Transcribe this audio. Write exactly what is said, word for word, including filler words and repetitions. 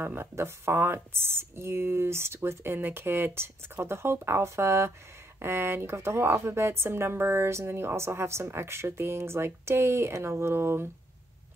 Um, the fonts used within the kit. It's called the Hope Alpha, and you got the whole alphabet, some numbers, and then you also have some extra things like date and a little